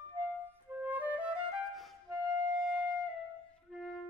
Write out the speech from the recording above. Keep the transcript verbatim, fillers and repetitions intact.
(no speech)